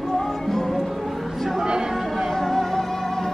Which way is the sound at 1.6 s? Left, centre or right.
Right.